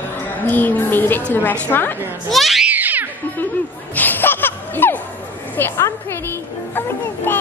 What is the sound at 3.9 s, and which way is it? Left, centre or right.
Music, left.